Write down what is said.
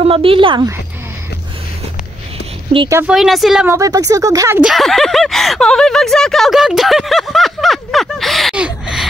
Mabilang. Gikapoy na sila, mao pa'y pagsukog hagdan. Mao pa'y pagsaka og hagdan.